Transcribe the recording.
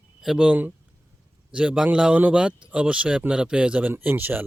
এবং যে বাংলা অনুবাদ অবশ্যই আপনারা পেয়ে যাবেন ইনশাআল্লাহ।